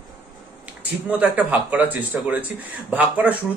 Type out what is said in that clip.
ঠিক মতো একটা ভাগ করার চেষ্টা করেছি। ভাগ করার শুরু।